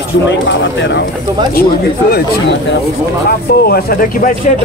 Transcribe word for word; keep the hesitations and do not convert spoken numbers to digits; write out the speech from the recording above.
Do meio pra lateral. Ah, porra, essa daqui vai ser.